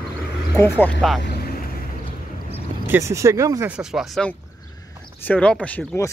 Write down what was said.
Confortável. Porque se chegamos nessa situação, se a Europa chegou,